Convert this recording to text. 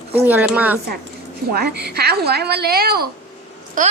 ไม่มีอะไรมาก ไสัตว์หัว หาหัวให้มันเร็ว